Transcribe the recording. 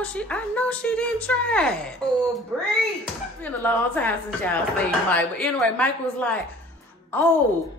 I know she didn't try it. Oh, Bree. It's been a long time since y'all seen Mike. But anyway, Mike was like, oh,